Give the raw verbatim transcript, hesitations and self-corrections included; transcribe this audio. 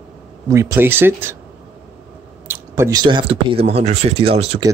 replace it, but you still have to pay them a hundred fifty dollars to get.